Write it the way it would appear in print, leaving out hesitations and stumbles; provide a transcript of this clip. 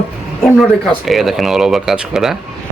অন্যটাই কাজ। এই দেখেন অল ওভার কাজ করা।